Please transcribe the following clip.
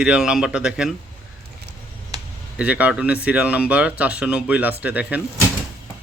Serial নাম্বারটা দেখেন, এই যে কার্টুনের সিরিয়াল নাম্বার 490 লাস্টে দেখেন।